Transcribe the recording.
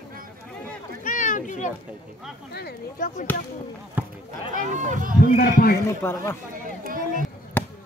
Sundar point.